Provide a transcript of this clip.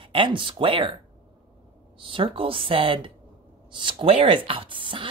And Square. Circle said, "Square is outside.